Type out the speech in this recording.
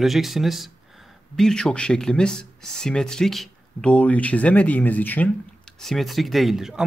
Göreceksiniz. Birçok şeklimiz simetrik, doğruyu çizemediğimiz için simetrik değildir. Ama